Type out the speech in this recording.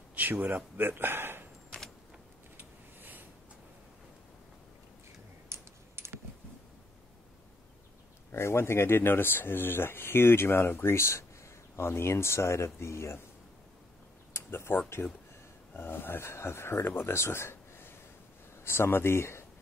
Chew it up a bit. All right, one thing I did notice is there's a huge amount of grease on the inside of the fork tube. I've heard about this with some of the